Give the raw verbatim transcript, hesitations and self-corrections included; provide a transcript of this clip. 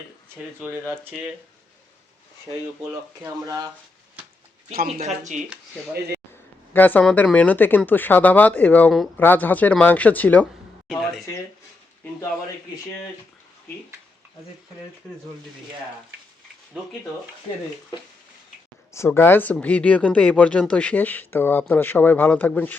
ছেড়ে চলে যাচ্ছে, সেই উপলক্ষে আমরা পিকনিক খাচ্ছি। এই যে গাইস, আমাদের মেনুতে কিন্তু সাদা ভাত এবং রাজহাঁসের মাংস ছিল। খাওয়াচ্ছে, কিন্তু আবার এই কিসের কি ইয়া, দুঃখিত। So guys, video কিন্তু এই পর্যন্ত শেষ। তো আপনারা সবাই ভালো থাকবেন।